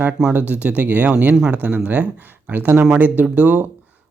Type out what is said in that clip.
Start ಮಾಡೋದ್ರ ಜೊತೆಗೆ ಅವನೇನು ಮಾಡ್ತಾನಂದರೆ, ಕಳ್ತನ ಮಾಡಿದ ದುಡ್ಡು.